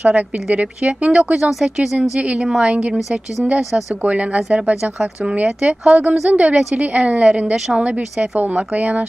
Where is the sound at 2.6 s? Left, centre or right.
Right.